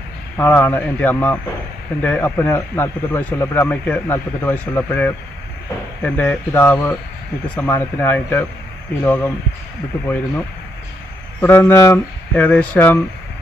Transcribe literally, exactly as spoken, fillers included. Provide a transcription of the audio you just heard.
ആളാണ് എന്റെ അമ്മ. എന്റെ അപ്പന് നാൽപ്പത്തെട്ട് വയസ്സുള്ളപ്പോഴേ, അമ്മയ്ക്ക് നാൽപ്പത്തെട്ട് വയസ്സുള്ളപ്പോഴേ എന്റെ പിതാവ് നിത്യസമ്മാനത്തിനായിട്ട് ഈ ലോകം വിട്ടുപോയിരുന്നു. തുടർന്ന് ഏകദേശം